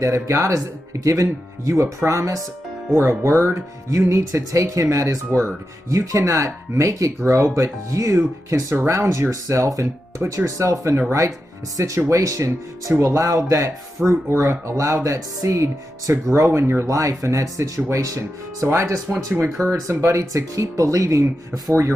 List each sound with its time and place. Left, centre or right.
0.0 s speech: right